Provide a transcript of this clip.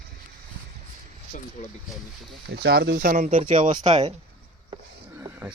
हे 4 दिवसानंतरची अवस्था आहे.